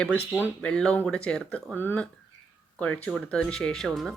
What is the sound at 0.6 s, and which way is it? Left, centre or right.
Speech, centre.